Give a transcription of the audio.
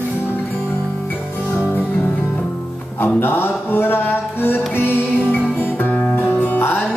I'm not what I could be. I